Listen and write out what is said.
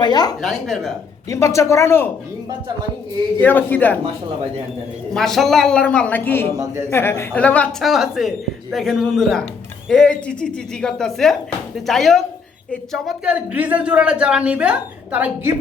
ভাইয়া? Running pair ভাইয়া। ডিম বাচ্চা করানো? ডিম বাচ্চা মানে এই যে এ আবার কি দেন? মাশাআল্লাহ ভাই, দেন দেন, এই যে। মাশাআল্লাহ, আল্লাহর মাল নাকি? আল্লাহর মাল দিয়ে দিছে, এটা বাচ্চাও আছে। দেখেন বন্ধুরা, এই চিচি চিচি করতেছে। তো যাই হোক, এই চমৎকার গ্রিজেল জোড়াটা যারা নিবে তারা গিফট।